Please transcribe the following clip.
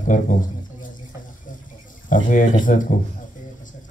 አፍቀርኩ። አፉየ ከሠትኩ።